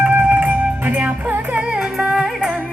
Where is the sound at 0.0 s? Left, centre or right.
Right.